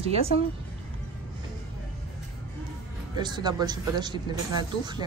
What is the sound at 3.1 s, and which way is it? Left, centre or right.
A woman's voice, centre.